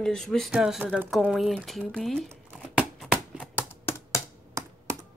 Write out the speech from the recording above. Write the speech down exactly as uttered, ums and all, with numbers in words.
This is the going to be.